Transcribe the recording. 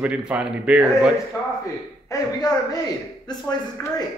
We didn't find any beer, but Hey, there's coffee. Hey, we got it made. This place is great.